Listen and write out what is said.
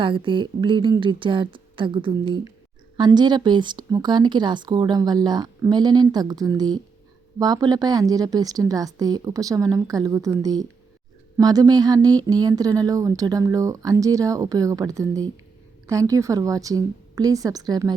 తాగితే bleeding discharge తగ్గుతుంది. అంజీరా పేస్ట్ ముఖానికి రాసుకోవడం వల్ల మెలనిన్ తగ్గుతుంది. వాపులపై అంజీరా పేస్ట్ని రాస్తే ఉపశమనం కలుగుతుంది. మధుమేహాన్ని నియంత్రణలో ఉంచడంలో అంజీరా ఉపయోగపడుతుంది. Thank you for watching. Please subscribe my.